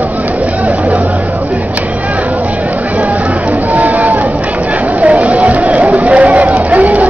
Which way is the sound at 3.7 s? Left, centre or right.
Right.